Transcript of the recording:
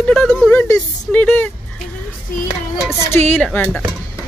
അത് മുഴുവൻ ഡിസ്നിയുടെ സ്റ്റീൽ വേണ്ട.